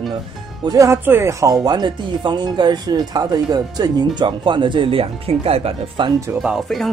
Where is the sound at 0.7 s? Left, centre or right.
Right.